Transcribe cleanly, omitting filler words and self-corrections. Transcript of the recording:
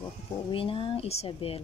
Ako po uwi ng Isabela.